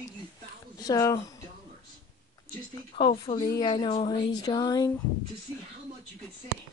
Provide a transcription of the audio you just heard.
So, hopefully I know what he's drawing.